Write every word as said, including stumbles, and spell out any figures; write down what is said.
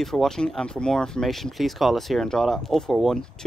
You for watching, and for more information please call us here in Drogheda oh four one two.